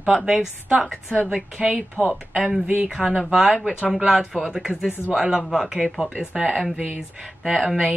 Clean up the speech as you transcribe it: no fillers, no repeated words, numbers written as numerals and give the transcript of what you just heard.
But they've stuck to the K-pop MV kind of vibe, which I'm glad for, because this is what I love about K-pop, is their MVs. They're amazing.